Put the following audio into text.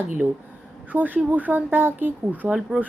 লাগিল। শশিভূষণ তাহাকে কুশল।